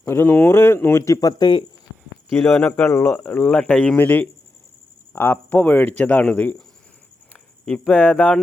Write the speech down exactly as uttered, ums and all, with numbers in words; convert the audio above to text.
ഒരു നൂറ് നൂറ്റിപ്പത്ത് കിലോനൊക്കെ ഉള്ള ഉള്ള ടൈമിൽ അപ്പോൾ മേടിച്ചതാണിത്. ഇപ്പോൾ ഏതാണ്ട്.